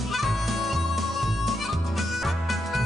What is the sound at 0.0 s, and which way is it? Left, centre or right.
Music, centre.